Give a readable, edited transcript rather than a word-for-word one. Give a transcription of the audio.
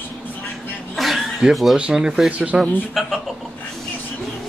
Do you have lotion on your face or something? No.